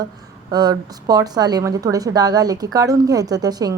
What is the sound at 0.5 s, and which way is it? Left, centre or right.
Speech, centre.